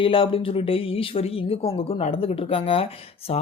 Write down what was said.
அப்படின்னு சொல்லிட்டு ஈஸ்வரி இங்குக்கும் அங்குக்கும் நடந்துகிட்டு இருக்காங்க.